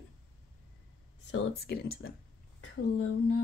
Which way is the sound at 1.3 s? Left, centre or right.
Left.